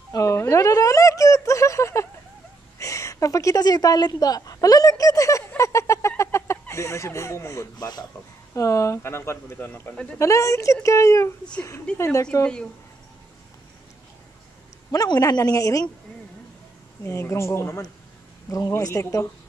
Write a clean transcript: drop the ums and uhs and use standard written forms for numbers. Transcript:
Oh, no, no, no, ala, cute. Nagpakita siya yung talent na. Ala, ala, cute. Di na si Bongbong manggod, bata pa. Oh. Kanang kwan pa bitaw ng kan. Ala, cute kayo. Ay, nako. Muna kung ganahan ani nga iring. Ni grunggong. Naman. Grunggong stricto.